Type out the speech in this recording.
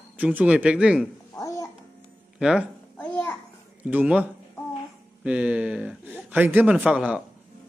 Chung chung ei pek ding? Ya? Du maw? Kha iengtin am an fak hlak?